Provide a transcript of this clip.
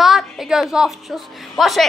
It goes off. Just watch it.